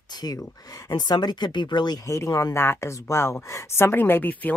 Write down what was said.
too. And somebody could be really hating on that as well. Somebody may be feeling